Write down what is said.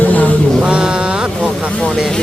ปาด ฮ้องคักฮ้องแน่พี